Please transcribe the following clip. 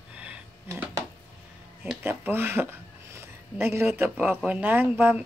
Ito po. Nagluto po ako ng